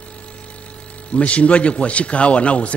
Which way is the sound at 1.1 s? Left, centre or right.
Left.